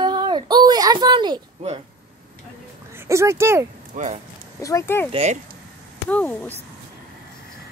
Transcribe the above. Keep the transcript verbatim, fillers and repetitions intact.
Hard. Oh wait, I found it. Where? It's right there. Where? It's right there. Dead? No. It's